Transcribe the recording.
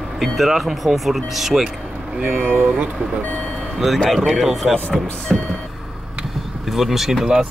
Ik draag hem gewoon voor de swag. Je rotkoop hebt. Omdat ik een rothoofd heb. Customs. Dit wordt misschien de laatste.